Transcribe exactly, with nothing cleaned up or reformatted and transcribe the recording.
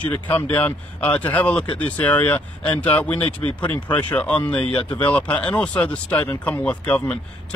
You to come down uh, to have a look at this area, and uh, we need to be putting pressure on the uh, developer and also the state and Commonwealth government to